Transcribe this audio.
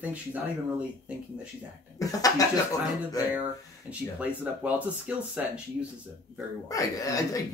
Think she's not even really thinking that she's acting. She's just kind of there, and she plays it up well. It's a skill set, and she uses it very well. Right. I think.